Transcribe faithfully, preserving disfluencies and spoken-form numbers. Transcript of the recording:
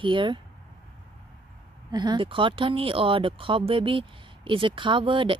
Here, Uh-huh. The cottony or the cobwebby is a cover the.